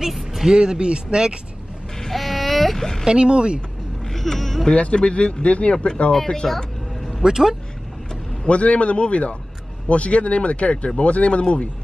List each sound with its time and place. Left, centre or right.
0.0 s a sound: centre
0.5 s speech: right
2.1 s a sound: centre
3.1 s speech: right
4.1 s a sound: centre
4.9 s speech: left
6.4 s speech: centre
7.2 s speech: centre
8.5 s speech: left